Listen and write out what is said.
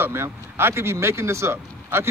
Up, man. I could be making this up. I could